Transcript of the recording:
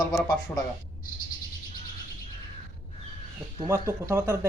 পাড়া 500 টাকা। তোমার তো কথাবার্তা।